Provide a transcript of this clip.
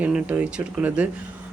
കേട്ടോ ഒഴിച്ചു കൊടുക്കുന്നത്.